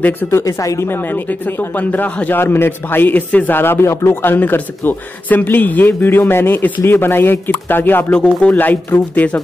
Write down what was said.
देख सकते हो इस आईडी में मैंने देख सकते हो 15,000 मिनट्स, भाई इससे ज्यादा भी आप लोग अर्न कर सकते हो। सिंपली ये वीडियो मैंने इसलिए बनाई है कि ताकि आप लोगों को लाइव प्रूफ दे सकूं।